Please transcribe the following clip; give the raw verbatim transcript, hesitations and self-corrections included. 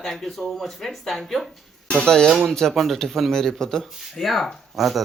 Thank you so much friends, thank you. తాత ఏముంది చెప్పండి టిఫిన్ మీరు ఇప్పుడు? అయ్యా. తాత.